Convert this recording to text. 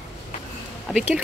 Avec quelques